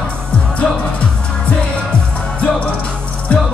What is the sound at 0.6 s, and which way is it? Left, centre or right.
Music, left.